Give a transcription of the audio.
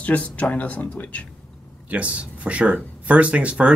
Just join us on Twitch. Yes, for sure. First things first.